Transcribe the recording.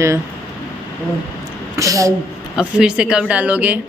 और राई। अब फिर से कब डालोगे?